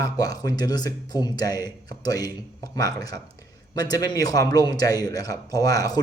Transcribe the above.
มากกว่าคุณจะรู้สึกภูมิใจกับตัวเองมากๆเลยครับ มันจะไม่มีความโล่งใจอยู่เลยครับ เพราะว่าคุณ